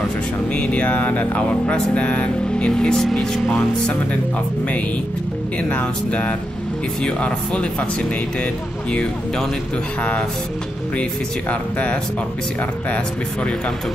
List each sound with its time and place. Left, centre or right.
0.5 s music: left
5.6 s music: left